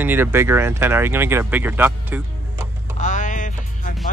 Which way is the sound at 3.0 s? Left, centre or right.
Left.